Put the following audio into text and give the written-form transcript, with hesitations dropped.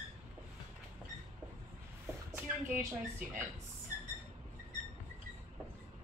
To engage my students.